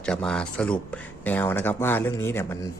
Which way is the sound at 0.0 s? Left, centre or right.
Centre.